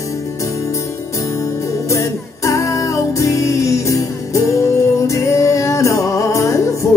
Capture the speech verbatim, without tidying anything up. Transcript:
When I'll be holding on for.